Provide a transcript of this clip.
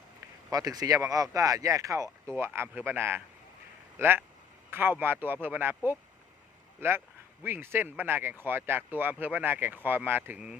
พอถึงสี่แยกบางอ้อก็แยกเข้าตัวอำเภอบ้านนา และเข้ามาตัวอำเภอบ้านนาปุ๊บ และวิ่งเส้นบ้านนาแก่งคอยจากตัวอำเภอบ้านนาแก่งคอยมาถึง